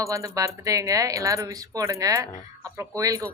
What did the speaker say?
வந்து பர்த்டேங்க, எல்லாரும் விஷ் போடுங்க. அப்புறம் கோயிலுக்கு.